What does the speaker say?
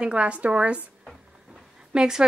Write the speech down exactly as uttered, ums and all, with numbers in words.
Glass doors. Makes for